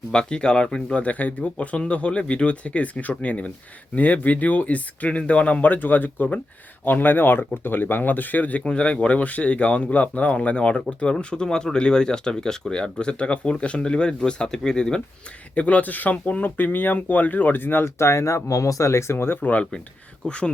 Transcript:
বাকি কালার প্রিন্টগুলো দেখাই দিব। পছন্দ হলে ভিডিও থেকে স্ক্রিনশট নিয়ে নেবেন, নিয়ে ভিডিও স্ক্রিনে দেওয়া নাম্বারে যোগাযোগ করবেন। অনলাইনে অর্ডার করতে হলে বাংলাদেশের যে কোনো জায়গায় ঘরে বসে এই গাউনগুলো আপনারা অনলাইনে অর্ডার করতে পারবেন, শুধুমাত্র ডেলিভারি চার্জটা বিকাশ করে। আর ড্রেসের টাকা full cash on delivery, dress হাতে পেয়ে দিয়ে দিবেন। এগুলো হচ্ছে সম্পূর্ণ প্রিমিয়াম কোয়ালিটির অরিজিনাল চায়না মমসা লেক্সের মধ্যে ফ্লোরাল প্রিন্ট, খুব সুন্দর।